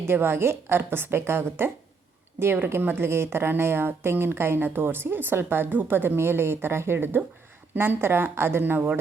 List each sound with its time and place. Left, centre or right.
0.0 s a woman's voice: right